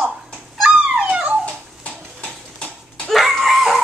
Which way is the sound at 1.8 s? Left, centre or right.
Left.